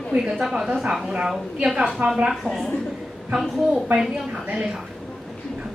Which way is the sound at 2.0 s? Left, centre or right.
Centre.